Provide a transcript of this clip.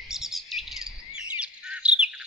(no speech)